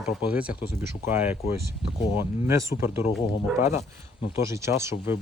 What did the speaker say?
Пропозиція, хто собі шукає якогось такого не супердорогого мопеда, але в той же час, щоб ви.